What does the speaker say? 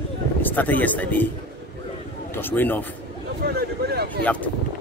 It started yesterday. It was rain off. We have to.